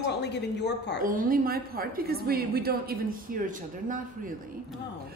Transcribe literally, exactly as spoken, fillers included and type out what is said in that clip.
Were only giving your part. Only my part, because we, we don't even hear each other, not really. Oh.